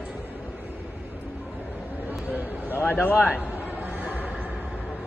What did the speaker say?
Давай, давай.